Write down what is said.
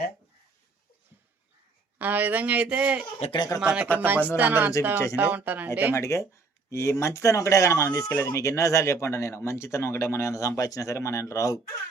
ఆ విధంగా అయితే ఎక్కడెక్కడ కొత్త మనకి కొత్త బంధువులు అందరూ మంచితనం అంతా చూపించేసింది. ఉంటా ఉంటారండి. అయితే మటుకే ఈ మంచితనం ఒకటే కానీ మనం తీసుకెళ్ళేది. మీకు ఎన్నోసార్లు చెప్పండి నేను, మంచితనం ఒకటే. మనం ఎంత సంపాదించినా సరే మన ఎంట రావు.